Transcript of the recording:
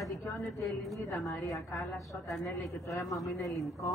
Δικαιώνεται η Ελληνίδα Μαρία Κάλλας όταν έλεγε «το αίμα μου είναι ελληνικό».